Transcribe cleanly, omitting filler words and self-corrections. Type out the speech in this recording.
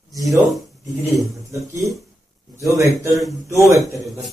0 degree है। मतलब कि जो वेक्टर दो वेक्टर है।